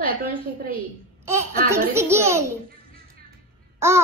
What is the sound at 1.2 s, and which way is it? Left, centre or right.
A child's voice, centre.